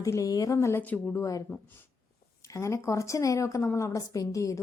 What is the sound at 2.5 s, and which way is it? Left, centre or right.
A woman's voice, left.